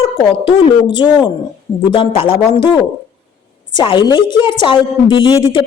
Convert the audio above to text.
কত লোকজন, গুদাম তালাবন্ধ, চাইলেই কি আর চাল বিলিয়ে দিতে।